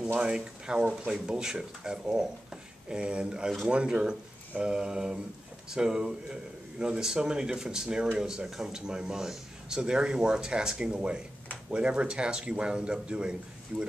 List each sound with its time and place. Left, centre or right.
0.1 s speech: centre